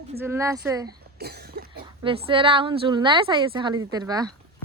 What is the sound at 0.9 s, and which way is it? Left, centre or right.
Cough, right.